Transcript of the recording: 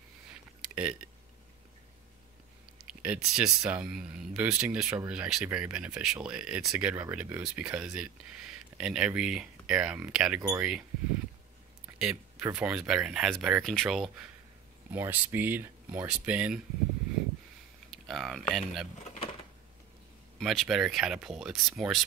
It's just boosting this rubber is actually very beneficial. It's a good rubber to boost because it, in every category, it performs better and has better control, more speed, more spin, and a much better catapult. It's more